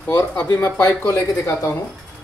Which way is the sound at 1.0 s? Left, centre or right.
Left.